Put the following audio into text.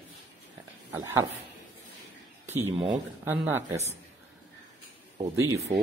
الحرف. Qui manque الناقص. أضيف.